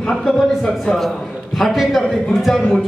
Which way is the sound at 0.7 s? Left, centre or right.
Centre.